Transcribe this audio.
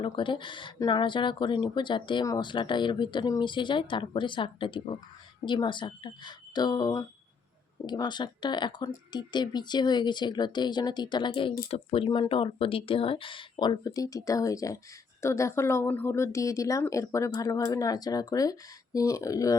করে নাড়াচাড়া করে নিব যাতে মশলাটা এর ভিতরে মিশে যায়। তারপরে শাকটা দিব, গিমা শাকটা। তো গিমা শাকটা এখন তিতে বিচে হয়ে গেছে এগুলোতে, এই জন্য তিতা লাগে। এই তো পরিমাণটা অল্প দিতে হয়, অল্পতেই তিতা হয়ে যায়। তো দেখো লবণ হলুদ দিয়ে দিলাম। এরপরে ভালোভাবে নাড়াচাড়া করে।